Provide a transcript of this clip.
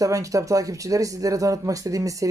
Seven kitap takipçileri, sizlere tanıtmak istediğimiz seri.